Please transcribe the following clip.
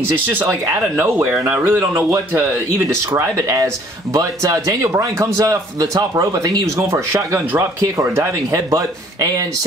It's just like out of nowhere, and I really don't know what to even describe it as, but Daniel Bryan comes off the top rope. I think he was going for a shotgun drop kick or a diving headbutt, and